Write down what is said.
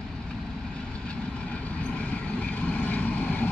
(no speech)